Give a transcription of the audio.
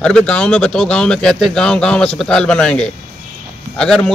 अरे भाई गांव में बताओ, गांव में कहते हैं गांव गांव अस्पताल बनाएंगे। अगर।